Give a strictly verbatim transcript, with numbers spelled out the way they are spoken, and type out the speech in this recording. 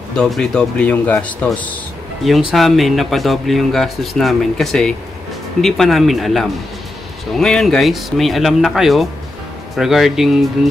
Doble-doble yung gastos. Yung sa amin, napadoble yung gastos namin kasi hindi pa namin alam. So ngayon guys, may alam na kayo regarding dun.